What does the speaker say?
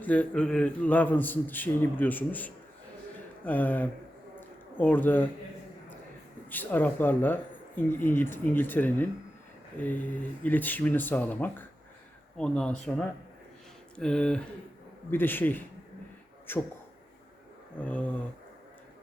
Lawrence'ın şeyini biliyorsunuz. Orada işte Araplarla İngiltere'nin iletişimini sağlamak. Ondan sonra bir de şey çok.